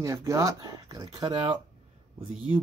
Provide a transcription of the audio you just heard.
I've got a cutout with a U.